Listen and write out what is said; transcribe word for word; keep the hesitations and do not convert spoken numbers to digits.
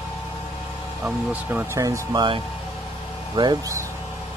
I'm just gonna change my revs.